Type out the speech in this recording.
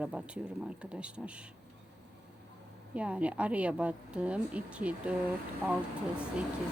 Batıyorum arkadaşlar. Yani araya battım. 2, 4, 6, 8.